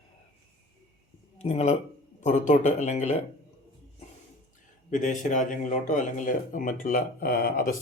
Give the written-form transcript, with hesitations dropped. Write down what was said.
നിങ്ങൾ പുറത്തോട്ട് അല്ലെങ്കിൽ വിദേശ രാജ്യങ്ങളിലോട്ടോ അല്ലെങ്കിൽ മറ്റുള്ള അതർ.